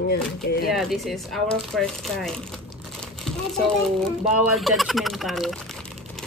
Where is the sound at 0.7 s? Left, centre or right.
Centre.